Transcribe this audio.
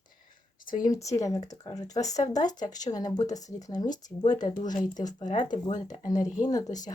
Своїм цілям, як то кажуть. У вас все вдасться, якщо ви не будете сидіти на місці, будете дуже йти вперед і будете енергійно досягати.